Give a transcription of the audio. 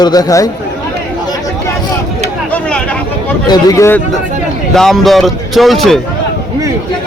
দেখাই, এদিকে দাম দর চলছে।